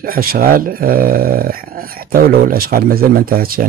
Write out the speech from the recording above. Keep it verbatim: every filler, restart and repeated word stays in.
الأشغال حتى ولو الأشغال مازال ما انتهتش.